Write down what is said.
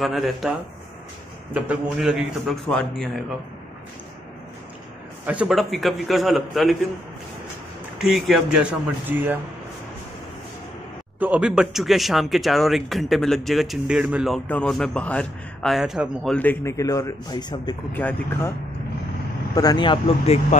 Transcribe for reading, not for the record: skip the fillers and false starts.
लगाना रहता है, जब तक वो नहीं लगेगी तब तक स्वाद नहीं आएगा। ऐसे बड़ा फीका फीका सा लगता है, लेकिन ठीक है, अब जैसा मर्जी है। तो अभी बज चुके हैं शाम के 4 और 1 घंटे में लग जाएगा चंडीगढ़ में लॉकडाउन। और मैं बाहर आया था माहौल देखने के लिए और भाई साहब देखो क्या दिखा, पता नहीं आप लोग देख पा।